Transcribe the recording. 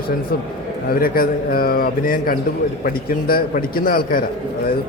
ും അവരൊക്കെ അഭിനയം കണ്ടു പഠിക്കുന്ന ആൾക്കാരാണ്. അതായത്.